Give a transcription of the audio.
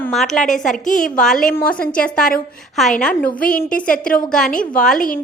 మాట్లాడేసరికి వాళ్ళేం మోసం చేస్తారు? ఆయన నువ్వు ఇంటి శత్రువు కానీ వాళ్ళు.